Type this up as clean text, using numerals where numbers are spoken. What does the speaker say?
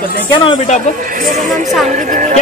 करते हैं। क्या नाम है बेटा आपका? मेरा नाम सानवी।